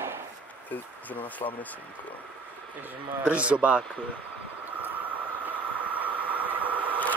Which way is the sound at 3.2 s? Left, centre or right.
Right.